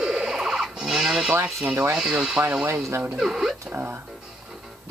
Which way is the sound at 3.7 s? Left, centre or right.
Right.